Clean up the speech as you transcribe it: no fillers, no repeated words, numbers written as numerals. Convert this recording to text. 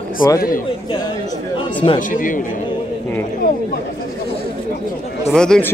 وهادو سمع ماشي ديالي. دابا هادو يمشي.